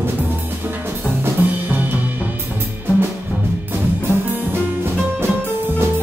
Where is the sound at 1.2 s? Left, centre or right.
Right.